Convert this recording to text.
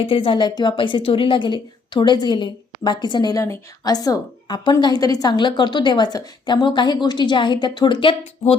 काहीतरी झालं किंवा पैसे चोरीला गेले, थोडेच गेले, बाकीचं नेलं नाही. असं आपण काहीतरी चांगलं करतो देवाचं, त्यामुळं काही गोष्टी ज्या आहेत त्या थोडक्यात होत.